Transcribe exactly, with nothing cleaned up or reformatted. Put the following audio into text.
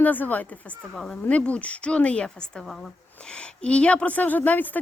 Називайте фестивалем. Не будь-що не є фестивалем. І я про це вже навіть.